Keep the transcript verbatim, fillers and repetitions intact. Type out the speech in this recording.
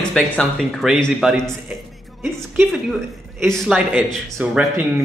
Expect something crazy, but it's it's giving you a slight edge. So wrapping.